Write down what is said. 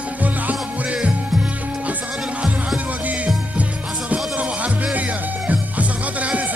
كل عرب وريه، عشان خاطر المعلم عادل وجيه، عشان خاطر أبو حربيه، عشان خاطر هاني.